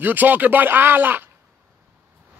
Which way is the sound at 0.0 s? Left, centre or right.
Right.